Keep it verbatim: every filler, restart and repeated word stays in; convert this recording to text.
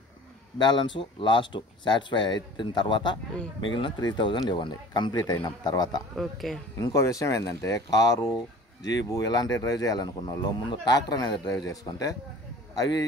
Balance last satisfy అయిన తర్వాత మిగిలిన త్రీ థౌజండ్ ఇవ్వండి కంప్లీట్ అయిన తర్వాత. ఓకే. ఇంకో విషయం ఏంటంటే కారు, జీబు ఇలాంటివి డ్రైవ్ చేయాలనుకున్న వాళ్ళు ముందు ట్రాక్టర్ అనేది డ్రైవ్ చేసుకుంటే అవి.